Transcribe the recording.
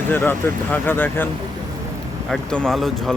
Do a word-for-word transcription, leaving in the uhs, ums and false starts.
যে রাতের ঢাকা দেখেন, একদম আলো ঝল।